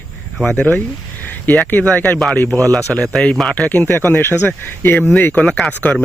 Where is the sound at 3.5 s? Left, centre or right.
Left.